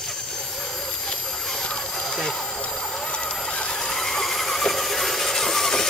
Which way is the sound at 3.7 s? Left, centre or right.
Centre.